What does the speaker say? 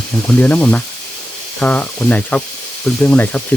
อย่างคนเดียวนะผมนะ ถ้าคนไหนชอบเพื่อนๆคนไหนชอบ